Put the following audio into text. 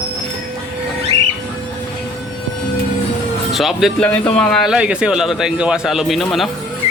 So update lang ito mga kalay kasi wala pa tayong gawa sa aluminum ano.